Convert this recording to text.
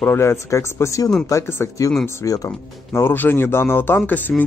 Справляется как с пассивным, так и с активным светом. На вооружении данного танка